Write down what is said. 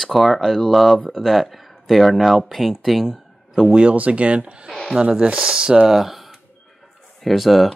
Car. I love that they are now painting the wheels again. None of this, here's a